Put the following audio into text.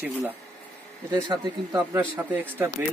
এগুলা। এটার সাথে কিন্তু আপনার সাথে এক্সট্রা বেল্ট।